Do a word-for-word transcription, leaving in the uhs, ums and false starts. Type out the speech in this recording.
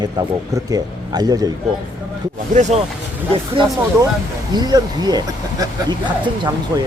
했다고 그렇게 알려져 있고, 그래서 이제 크랜머도 일 년 뒤에 이 같은 장소에.